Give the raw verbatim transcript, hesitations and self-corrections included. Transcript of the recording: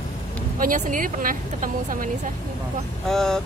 Onyo sendiri pernah ketemu sama Nisa? Wah. Uh,